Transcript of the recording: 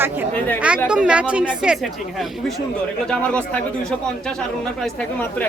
দেখেন, একদম matching set. হ্যাঁ, খুবই সুন্দর। এগুলো জামার গজ থাকবে 250 আর ওনার প্রাইস থাকবে মাত্র।